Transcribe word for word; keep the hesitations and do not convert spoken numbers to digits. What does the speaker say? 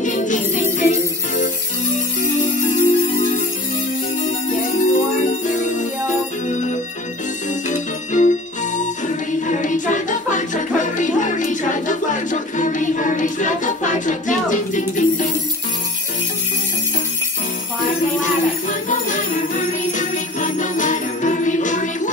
Ding, ding, ding, ding. Get your steering wheel. Hurry, hurry, drive the fire truck. Hurry, hurry, drive the fire truck. Hurry, hurry, drive the fire truck. Ding, ding, ding, ding, ding. Climb the ladder. Climb the ladder. Hurry, hurry, climb the ladder. Hurry, hurry.